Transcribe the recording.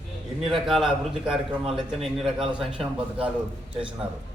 ఎన్ని రకాల అభివృద్ధి కార్యక్రమాలు అయితే ఎన్ని రకాల సంక్షేమ పథకాలు చేసినారు.